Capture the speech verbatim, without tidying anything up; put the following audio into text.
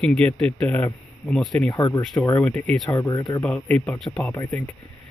Can get at uh, almost any hardware store. I went to Ace Hardware. They're about eight bucks a pop, I think.